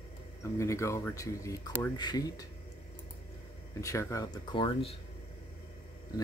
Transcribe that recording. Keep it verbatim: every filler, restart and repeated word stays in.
I'm gonna go over to the chord sheet and check out the chords.